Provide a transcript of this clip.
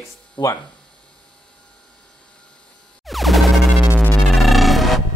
One.